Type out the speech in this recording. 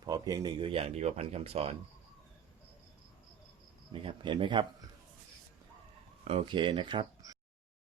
พอเพียงหนึ่งตัวอย่างดีกว่าพันคำสอน นะครับ เห็นไหมครับ โอเคนะครับ